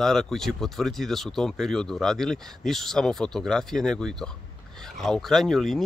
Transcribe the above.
Koji će potvrditi da su u tom periodu radili, nisu samo fotografije, nego i to. A u krajnjoj liniji